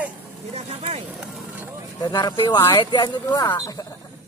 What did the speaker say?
Tidak sampai. Teu narpi wae tian dua.